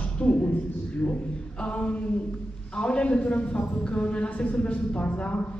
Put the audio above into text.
Tu un studiu, au legătură cu faptul că noi la Sexul vs. Barza.